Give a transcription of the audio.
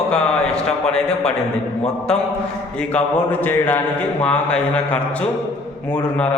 ఒక ఎక్స్ట్రా పని అయితే పడింది. మొత్తం ఈ కబోర్డు చేయడానికి మాకు అయిన ఖర్చు 3.5.